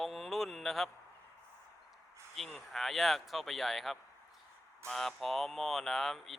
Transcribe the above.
ตรงรุ่นนะครับ ยิ่งหายากเข้าไปใหญ่ครับ มาพร้อมหม้อน้ำ